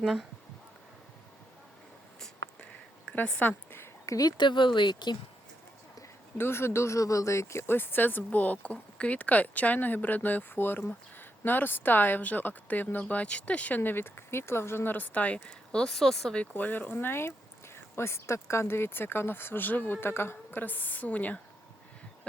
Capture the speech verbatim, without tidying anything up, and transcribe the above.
Краса. Квіти великі. Дуже-дуже великі. Ось це збоку. Квітка чайно-гібридної форми. Наростає вже активно, бачите, ще не відквітла, вже наростає. Лососовий колір у неї. Ось така, дивіться, яка вона вживу, така красуня.